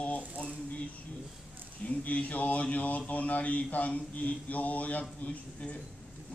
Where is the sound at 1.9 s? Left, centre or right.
Left.